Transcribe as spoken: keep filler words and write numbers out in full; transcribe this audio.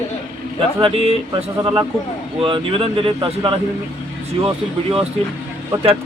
त्याच्यासाठी प्रशासनाला खूप अ, निवेदन दिले, तहसीलदार असतील, सी ओ असतील, बी डी ओ असतील, पण त्यात.